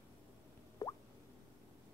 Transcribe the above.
(no speech)